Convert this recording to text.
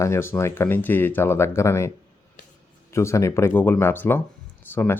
Plan చేస్తున్నాను. ఇక్కడ నుంచి చాలా దగ్గరని చూశాను ఇప్పుడే గూగుల్ మ్యాప్స్లో. So next.